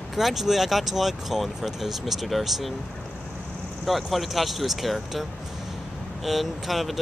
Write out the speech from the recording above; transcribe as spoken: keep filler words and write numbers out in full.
Gradually, I got to like Colin Firth as Mister Darcy, and got quite attached to his character, and kind of